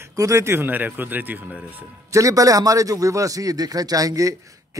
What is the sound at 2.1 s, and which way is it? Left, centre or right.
A man's voice, right.